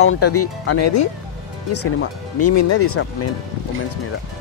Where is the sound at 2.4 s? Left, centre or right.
Left.